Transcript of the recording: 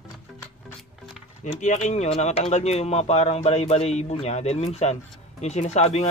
Then tiyakin nyo na matanggal nyo yung mga parang balay-balahibo niya dahil minsan yung sinasabi nga